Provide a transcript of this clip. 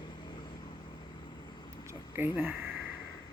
It's okay na.